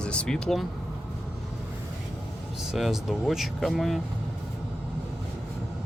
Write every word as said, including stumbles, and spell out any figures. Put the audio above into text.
Зі світлом. Все з доводчиками.